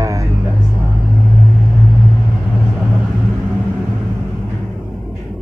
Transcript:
Izin nggak Islam.